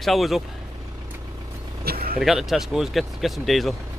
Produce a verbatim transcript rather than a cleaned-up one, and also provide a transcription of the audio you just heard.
Hours up. Gonna get to Tesco's, get, get some diesel.